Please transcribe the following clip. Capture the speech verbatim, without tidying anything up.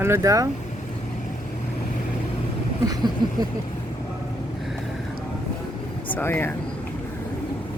Ano daw? So, ayan.